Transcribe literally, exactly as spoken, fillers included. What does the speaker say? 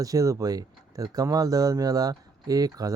चारशे रुपये. तर कमाल दर मिळाला एक हजार.